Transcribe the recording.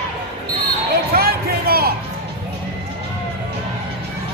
No time came off.